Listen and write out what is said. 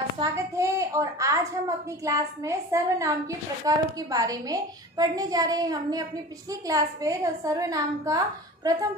स्वागत है। और आज हम अपनी क्लास में सर्वनाम के प्रकारों के बारे में पढ़ने जा रहे हैं। हमने अपनी पिछली क्लास में सर्वनाम का प्रथम।